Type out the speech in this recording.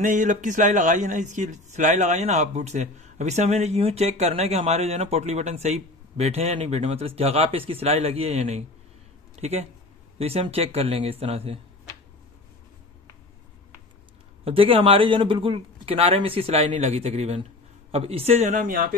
हमने ये लब की सिलाई लगाई है ना, इसकी सिलाई लगाई है ना हाफ बूट से। अब इसे हमें यूँ चेक करना है कि हमारे जो है ना पोटली बटन सही बैठे हैं या नहीं बैठे, मतलब जगह पे इसकी सिलाई लगी है या नहीं, ठीक है। तो इसे हम चेक कर लेंगे इस तरह से। अब देखिए हमारे जो है ना बिल्कुल किनारे में इसकी सिलाई नहीं लगी तकरीबन। अब इसे जो है ना हम यहाँ पे।